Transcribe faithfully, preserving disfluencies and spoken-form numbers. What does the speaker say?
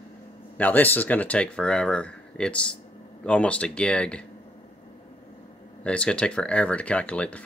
Now this is gonna take forever. It's almost a gig. It's gonna take forever to calculate the